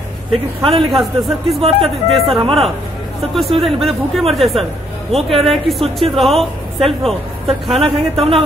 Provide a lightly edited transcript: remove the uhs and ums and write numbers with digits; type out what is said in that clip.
लेकिन खाना नहीं खा सकते सर। किस बात का देश सर हमारा? सर कोई सुविधा नहीं, भूखे मर जाए सर। वो कह रहे हैं कि शिक्षित रहो, सेल्फ रहो। सर खाना खाएंगे तब ना।